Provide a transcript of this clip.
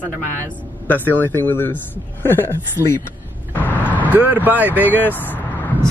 Under my eyes. That's the only thing we lose. Sleep. Goodbye, Vegas.